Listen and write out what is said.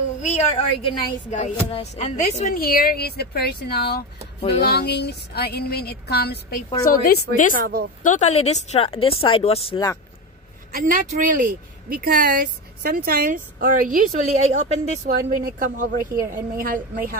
We are organized, guys. Organized. And this one here is the personal belongings in when it comes paperwork So this for travel. Totally this side was locked. Not really, because sometimes or usually I open this one when I come over here and my